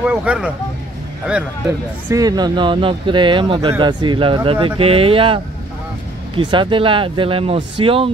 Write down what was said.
Voy a buscarlo. A verla. Sí, no creemos, ¿verdad? Sí, la verdad es que ella, quizás de la emoción.